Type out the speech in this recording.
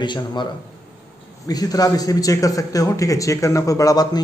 हमारा। इसी तरह आप इसे भी चेक कर सकते हो, ठीक है। चेक करना कोई बड़ा बात नहीं।